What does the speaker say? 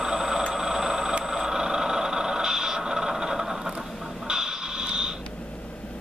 (no speech)